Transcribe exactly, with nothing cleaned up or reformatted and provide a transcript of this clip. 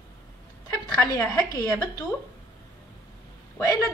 تحب تخليها هكايا بالطول والا.